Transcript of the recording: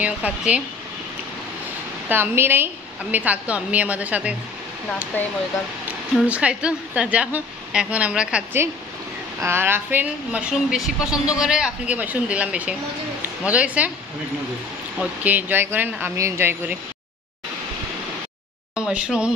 আমিও খাচ্ছি। তা আম্মি নেই, আম্মি থাকতো, আম্মি আমাদের সাথে নাস্তায় মজাদার নুডলস খাইতো। তা যা হোক, এখন আমরা খাচ্ছি। আর আফরিন মাশরুম বেশি পছন্দ করে, আফরিনকে মাশরুম দিলাম বেশি। মজা হয়েছে? ওকে, এনজয় করেন, আমিও এনজয় করি। মাশরুম।